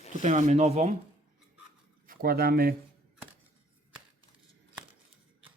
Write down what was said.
Tutaj mamy nową. Wkładamy.